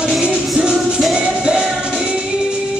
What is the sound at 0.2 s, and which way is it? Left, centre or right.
Music, right.